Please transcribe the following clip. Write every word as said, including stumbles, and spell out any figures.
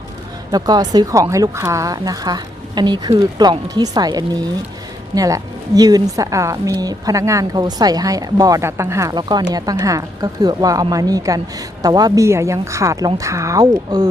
แล้วก็ซื้อของให้ลูกค้านะคะ อันนี้คือกล่องที่ใส่อันนี้เนี่ยแหละ ยืนใส่อ่ามีพนักงานเขาใส่ให้บอร์ดอะต่างหากแล้วก็อันเนี้ยต่างหากก็คือว่าเอามานี่กัน แต่ว่าเบียร์ยังขาดรองเท้าเออ